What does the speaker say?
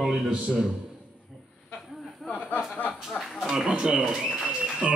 Neseru. Ale bacha jo.